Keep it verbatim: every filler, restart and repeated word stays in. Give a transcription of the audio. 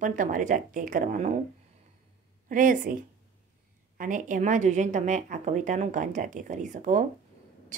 પણ તમારે જાતે કરવાનું રહેશે અને એમાં જોઈને તમે આ કવિતાનું ગાન જાતે કરી શકો.